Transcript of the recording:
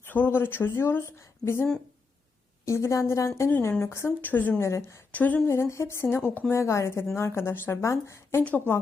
Soruları çözüyoruz. Bizim ilgilendiren en önemli kısım çözümleri. Çözümlerin hepsini okumaya gayret edin arkadaşlar. Ben en çok